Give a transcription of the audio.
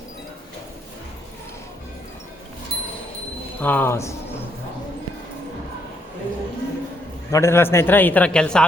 ಹಾಂ, ನೋಡಿದ್ರಲ್ಲ ಸ್ನೇಹಿತರೆ, ಈ ಥರ ಕೆಲಸ.